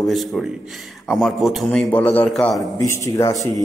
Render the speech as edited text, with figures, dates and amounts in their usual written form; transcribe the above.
প্রবেশ করি। আমার প্রথমেই বলা দরকার, বৃশ্চিক রাশি।